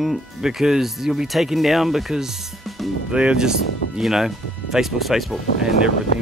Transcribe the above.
Because you'll be taken down because they're just, you know, Facebook's Facebook and everything.